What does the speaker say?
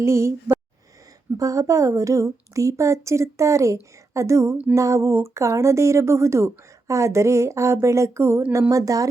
ಬಾಬಾ ಅವರು ದೀಪ ಹಚ್ಚಿರುತ್ತಾರೆ. ಅದು ನಾವು ಕಾಣದೇ ಇರಬಹುದು, ಆದರೆ ಆ ಬೆಳಕು ನಮ್ಮ ದಾರಿ.